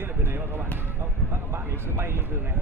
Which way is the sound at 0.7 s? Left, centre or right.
Right.